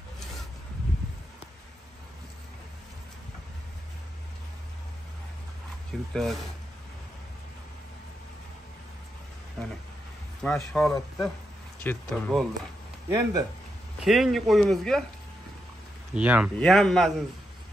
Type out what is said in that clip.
Chimtak. Mana. Mana shu holatda ketdi. Bo'ldi. Endi keyingi qo'yimizga yam. Yam mazini.